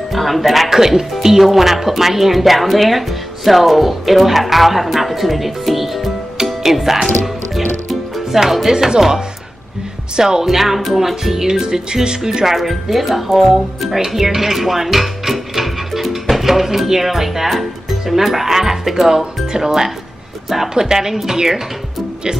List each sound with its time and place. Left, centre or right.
0.1 s speech: centre
0.7 s speech: centre
7.5 s music: centre
8.6 s speech: centre
10.1 s speech: right
10.4 s speech: centre
11.4 s speech: centre
12.5 s speech: centre
20.7 s speech: centre